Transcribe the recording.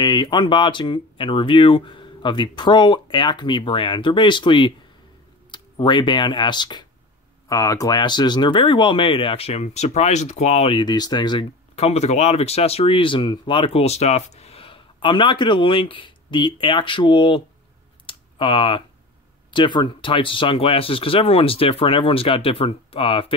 A unboxing and review of the ProAcme brand. They're basically Ray-Ban-esque glasses, and they're very well made, actually. I'm surprised at the quality of these things. They come with a lot of accessories and a lot of cool stuff. I'm not going to link the actual different types of sunglasses because everyone's different. Everyone's got different